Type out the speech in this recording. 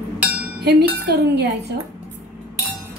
हे मिक्स करून घ्यायचं.